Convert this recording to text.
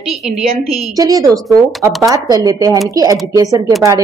Indian थी। चलिए दोस्तों, अब बात कर लेते हैं इनकी एजुकेशन के बारे।